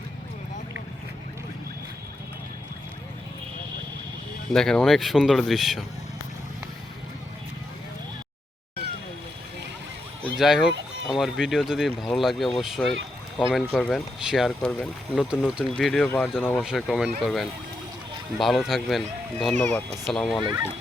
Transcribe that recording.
দেখেন অনেক সুন্দর দৃশ্য। যাই হোক, আমার ভিডিও যদি ভালো লাগে অবশ্যই কমেন্ট করবেন, শেয়ার করবেন, নতুন নতুন ভিডিও পাওয়ার জন্য অবশ্যই কমেন্ট করবেন। ভালো থাকবেন, ধন্যবাদ, আসসালামু আলাইকুম।